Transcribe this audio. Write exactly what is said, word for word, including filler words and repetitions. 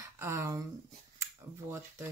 Вот, то